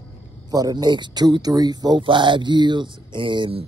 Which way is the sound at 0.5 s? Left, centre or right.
Right.